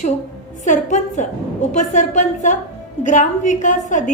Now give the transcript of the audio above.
सरपंच, उपसरपंच, ग्रामविकास.